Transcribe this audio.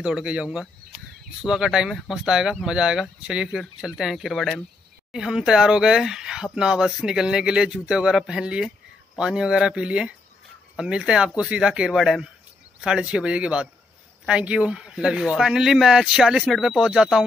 दौड़ के जाऊँगा। सुबह का टाइम है, मस्त आएगा, मज़ा आएगा। चलिए फिर चलते हैं केरवा डैम। हम तैयार हो गए अपना बस निकलने के लिए, जूते वगैरह पहन लिए, पानी वगैरह पी लिए। अब मिलते हैं आपको सीधा केरवा डैम 6:30 बजे के बाद। Thank you, love you all. Finally मैं 46 मिनट में पहुंच जाता हूँ।